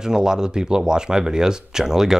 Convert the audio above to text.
A lot of the people that watch my videos generally go